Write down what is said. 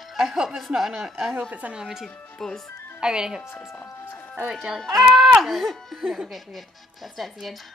I hope it's not. I hope it's unlimited bows. I really hope so as well. Oh wait, jelly. Ah! Jelly. Okay, we're good, we're good. That steps again.